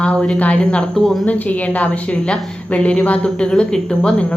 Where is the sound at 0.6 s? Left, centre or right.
Centre.